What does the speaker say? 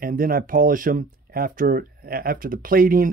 And then I polish them after the plating.